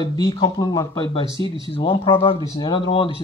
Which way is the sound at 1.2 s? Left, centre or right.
Right.